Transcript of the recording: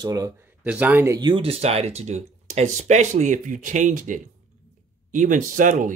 Or the design that you decided to do, especially if you changed it, even subtly.